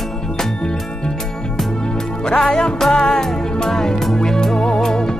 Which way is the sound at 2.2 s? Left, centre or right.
Centre.